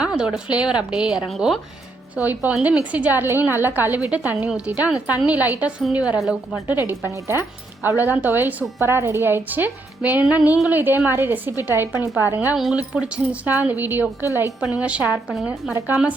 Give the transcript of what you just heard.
அதோடய ஃப்ளேவர் அப்படியே இறங்கும். ஸோ இப்போ வந்து மிக்ஸி ஜார்லேயும் நல்லா கழுவிட்டு தண்ணி ஊற்றிட்டு அந்த தண்ணி லைட்டாக சுண்டி வர அளவுக்கு மட்டும் ரெடி பண்ணிட்டேன். அவ்வளோதான், துவையல் சூப்பராக ரெடி ஆயிடுச்சு. வேணும்னா நீங்களும் இதே மாதிரி ரெசிபி ட்ரை பண்ணி பாருங்கள். உங்களுக்கு பிடிச்சிருந்துச்சுன்னா அந்த வீடியோவுக்கு லைக் பண்ணுங்கள், ஷேர் பண்ணுங்கள், மறக்காமல்.